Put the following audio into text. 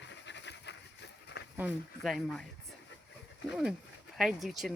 Он займається. Ну, хай дівчинка.